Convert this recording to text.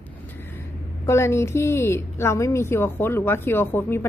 กรณีที่เราไม่มี QR code หรือว่า QR code มีปัญ